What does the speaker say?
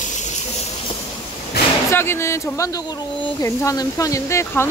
잎사귀는 전반적으로 괜찮은 편인데 간혹